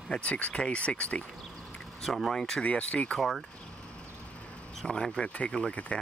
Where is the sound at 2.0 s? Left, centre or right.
Centre.